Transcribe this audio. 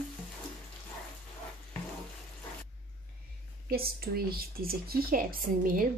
Jetzt tue ich diese Kichererbsenmehl.